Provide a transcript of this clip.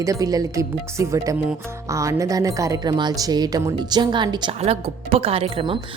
పేద పిల్లలకి బుక్స్ ఇవ్వటము, ఆ అన్నదాన కార్యక్రమాలు చేయటము నిజంగా అండి చాలా గొప్ప కార్యక్రమం.